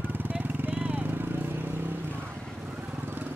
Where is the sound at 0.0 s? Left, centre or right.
Right.